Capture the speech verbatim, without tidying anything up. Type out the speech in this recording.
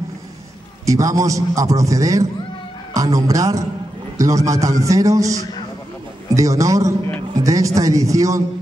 Y vamos a proceder a nombrar los matanceros de honor de esta edición.